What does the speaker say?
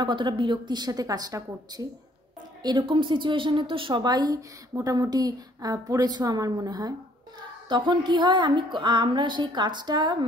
কতটা বিরক্তির সাথে কাজটা করছি। এরকম সিচুয়েশনে তো সবাই মোটামুটি পড়েছো আমার মনে হয়। তখন কি হয়, আমরা সেই কাজটা